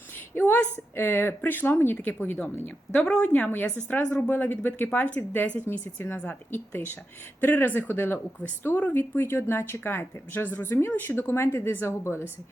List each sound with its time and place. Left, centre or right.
0.3 s a woman's voice: left
2.9 s a woman's voice: centre; by 12.3 s left